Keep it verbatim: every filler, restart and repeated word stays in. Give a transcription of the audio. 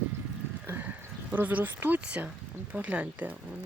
Розростуться, погляньте, вони.